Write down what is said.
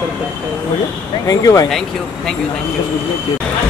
Thank you भाई। Thank you, thank you, thank you.